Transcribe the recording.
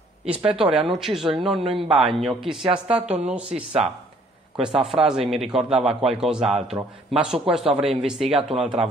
Ispettore, hanno ucciso il nonno in bagno, chi sia stato non si sa. Questa frase mi ricordava qualcos'altro, ma su questo avrei investigato un'altra.